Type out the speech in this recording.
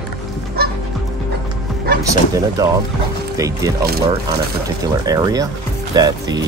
We sent in a dog. They did alert on a particular area that the